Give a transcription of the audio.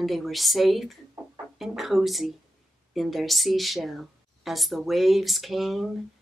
And they were safe and cozy in their seashell. As the waves came